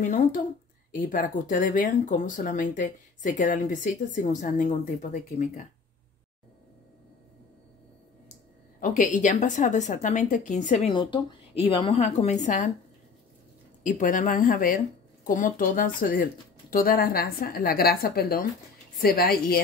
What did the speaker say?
Minutos y para que ustedes vean cómo solamente se queda limpiecito sin usar ningún tipo de química. Ok, y ya han pasado exactamente 15 minutos y vamos a comenzar y van a ver cómo toda la grasa, perdón, se va yendo.